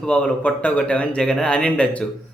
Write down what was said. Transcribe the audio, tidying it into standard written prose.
బాబులో పొట్ట కొట్టామని జగన్ అని ఉండొచ్చు.